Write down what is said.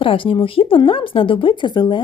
Справжнє мохіто нам знадобиться зелений.